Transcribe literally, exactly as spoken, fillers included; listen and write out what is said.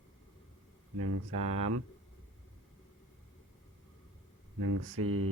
หนึ่งสาม หนึ่งสี่